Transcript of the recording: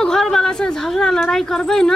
घरवाला से झगड़ा लड़ाई करबै न।